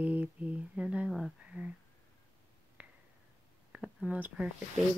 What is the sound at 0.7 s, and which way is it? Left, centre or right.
Speech, right.